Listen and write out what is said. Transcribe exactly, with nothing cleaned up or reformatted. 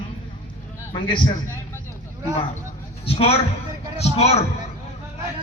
Mangesh sir. Score score.